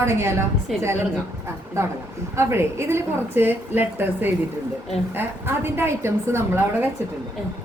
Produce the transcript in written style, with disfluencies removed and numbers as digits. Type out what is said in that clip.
തുടങ്ങിയാലോ? ശരി, ചലഞ്ച്? തുടങ്ങാം. അപ്പോഴേ ഇതിൽ കുറച്ച് ലെറ്റേഴ്സ് എഴുതിയിട്ടുണ്ട്. അതിന്റെ ഐറ്റംസ് നമ്മൾ അവിടെ വെച്ചിട്ടുണ്ട്.